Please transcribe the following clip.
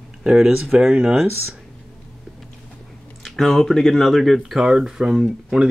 There it is, very nice. I'm hoping to get another good card from one of